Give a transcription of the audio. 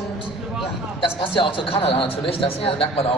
Ja. Das passt ja auch zu Kanada natürlich, das merkt man auch.